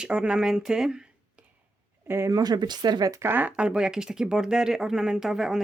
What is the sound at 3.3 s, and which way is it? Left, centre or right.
Speech, right.